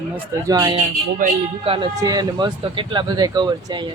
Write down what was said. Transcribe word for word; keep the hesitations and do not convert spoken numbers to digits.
મસ્ત જો અહીંયા મોબાઈલની દુકાન જ છે અને મસ્ત કેટલા બધા કવર છે અહીંયા.